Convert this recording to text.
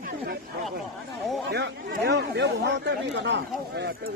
เดี๋ยวผมเอาเต้นนี่ก่อนเนาะ